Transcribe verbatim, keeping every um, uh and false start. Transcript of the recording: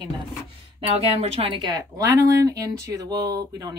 This. Now again, we're trying to get lanolin into the wool. We don't need